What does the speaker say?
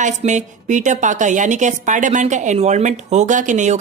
इसमें Peter Parker यानी कि स्पाइडरमैन का इन्वॉल्वमेंट होगा कि नहीं होगा।